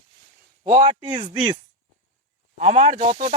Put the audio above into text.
What is this? আমার যতটা